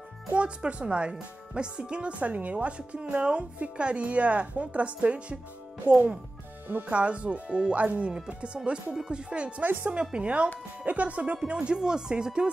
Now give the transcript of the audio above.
Com outros personagens, mas seguindo essa linha, eu acho que não ficaria contrastante com, no caso, o anime, porque são dois públicos diferentes. Mas isso é a minha opinião, eu quero saber a opinião de vocês, o que